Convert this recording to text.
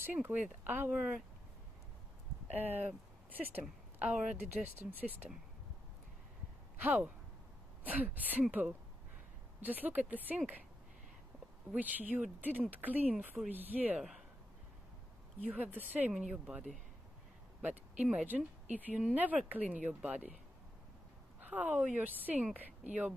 Sync with our system, our digestion system. How? Simple. Just look at the sink, which you didn't clean for a year. You have the same in your body. But imagine if you never clean your body. How your sink, your